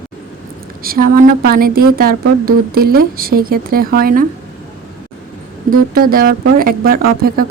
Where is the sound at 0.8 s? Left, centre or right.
Right.